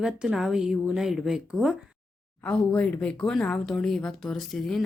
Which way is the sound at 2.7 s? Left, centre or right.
Left.